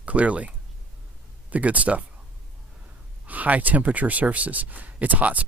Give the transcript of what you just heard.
Clearly, the good stuff. High temperature surfaces. It's hot.